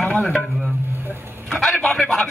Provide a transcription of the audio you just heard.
अरे बाप रे बाप।